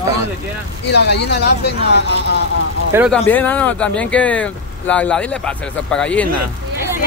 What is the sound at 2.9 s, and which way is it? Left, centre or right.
Speech, centre.